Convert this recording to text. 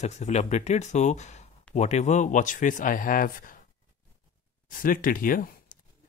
Successfully updated. So whatever watch face I have selected here,